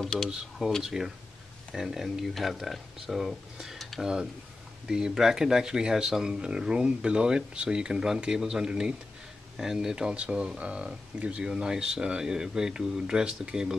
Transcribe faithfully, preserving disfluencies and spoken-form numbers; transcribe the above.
Those holes here, and, and you have that. So uh, the bracket actually has some room below it, so you can run cables underneath, and it also uh, gives you a nice uh, way to dress the cable.